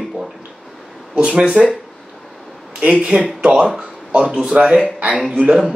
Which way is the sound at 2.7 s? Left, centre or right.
Right.